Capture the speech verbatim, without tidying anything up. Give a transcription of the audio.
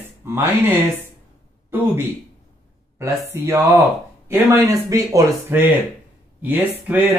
Minus two b plus c of a minus b whole square, a square.